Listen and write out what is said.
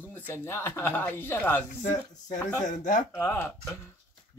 Sen ne işe razısın? Serin serin değil mi? Ha.